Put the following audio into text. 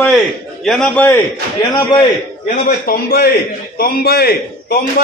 80 80 80 90 90 90.